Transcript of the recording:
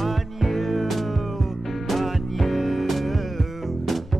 On you, on you.